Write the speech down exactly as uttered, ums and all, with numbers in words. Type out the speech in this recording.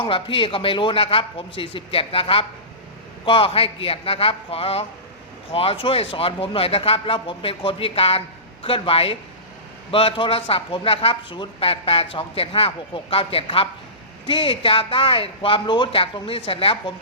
หรือพี่ก็ไม่รู้นะครับ ผม สี่สิบเจ็ด นะครับ ก็ให้เกียรตินะครับ ขอ ขอช่วยสอนผมหน่อยนะครับ แล้วผมเป็นคนพิการเคลื่อนไหว เบอร์โทรศัพท์ผมนะครับ ศูนย์ แปด แปด สอง เจ็ด ห้า หก หก เก้า เจ็ด ครับ ที่จะได้ความรู้จากตรงนี้เสร็จแล้วผม